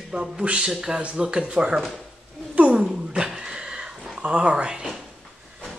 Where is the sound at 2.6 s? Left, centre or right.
Right.